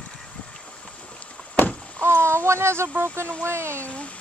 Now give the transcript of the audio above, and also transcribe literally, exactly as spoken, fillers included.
Oh, one has a broken wing.